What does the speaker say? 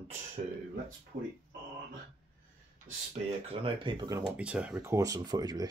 Two. Let's put it on the spear because I know people are going to want me to record some footage with this.